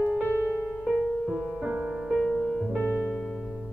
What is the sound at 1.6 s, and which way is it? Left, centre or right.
Music, centre.